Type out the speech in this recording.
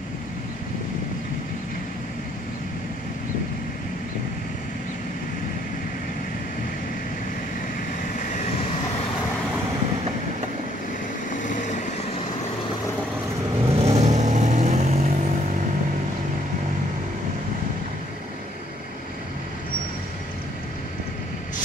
(no speech)